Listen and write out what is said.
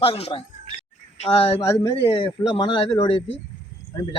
பார்க்க மாட்டாங்க. அதுமாரி ஃபுல்லாக மணலாகவே லோடு ஏற்றி அனுப்பிட்டாங்க.